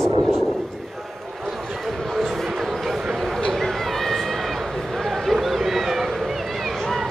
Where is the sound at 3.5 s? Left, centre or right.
Centre.